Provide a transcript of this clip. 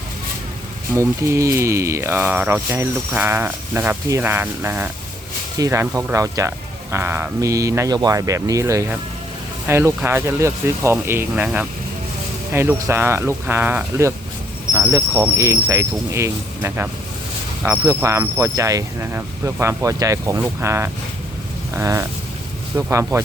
มุมที่เราจะให้ลูกค้านะครับที่ร้านนะฮะ ที่ร้านของเราจะ มีนโยบายแบบนี้เลยครับ ให้ลูกค้าจะเลือกซื้อของเองนะครับ ให้ลูกค้าเลือกของเองใส่ถุงเองนะครับ เพื่อความพอใจนะครับ เพื่อความพอใจของลูกค้า เพื่อความพอ